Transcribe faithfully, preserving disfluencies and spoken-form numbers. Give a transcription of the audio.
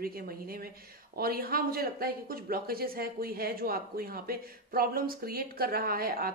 के महीने में। और यहाँ मुझे लगता है कि कुछ ब्लॉकेजेस है, कोई है जो आपको यहाँ पे प्रॉब्लम्स क्रिएट कर रहा है। आप।